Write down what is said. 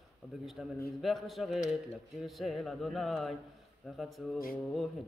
ובגישתם אל המזבח לשרת, להקטיר של אדוני, ורחצו.